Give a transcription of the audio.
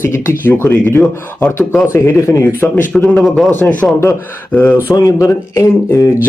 Gittikçe yukarıya gidiyor. Artık Galatasaray hedefini yükseltmiş bir durumda ve Galatasaray'ın şu anda son yılların en